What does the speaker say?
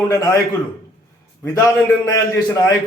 ఉండే నాయకులు, విధాన నిర్ణయాలు చేసే నాయకులు.